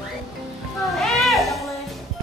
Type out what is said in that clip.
จังเลย